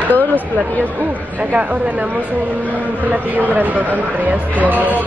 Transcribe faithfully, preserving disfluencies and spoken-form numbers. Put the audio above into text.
Todos los platillos. Uh, acá ordenamos un platillo grandote entre ellas.